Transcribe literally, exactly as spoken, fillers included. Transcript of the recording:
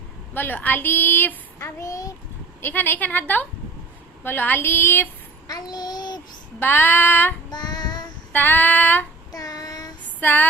বলো আলিফ। আলিফ। এখানে এখানে হাত দাও, বলো আলিফ। আলিফ। বা। বা। তা। তা। সা।